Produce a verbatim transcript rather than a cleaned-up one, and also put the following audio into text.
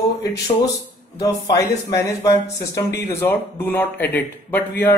It shows the file is managed by systemd resolve, do not edit, but we are